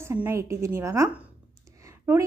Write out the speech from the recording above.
ಸಣ್ಣ ಇಟ್ಟಿದ್ದೀನಿ ಇವಾಗ ನೋಡಿ.